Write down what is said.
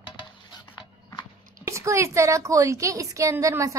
मिर्च को इस तरह खोल के इसके अंदर मसाला।